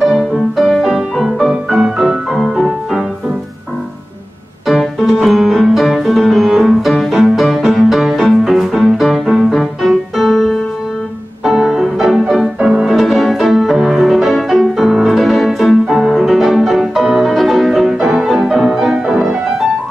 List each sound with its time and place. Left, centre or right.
0.0 s music: centre
5.2 s piano: centre
8.2 s music: centre
11.4 s music: centre
12.5 s music: centre
12.8 s music: centre
15.9 s music: centre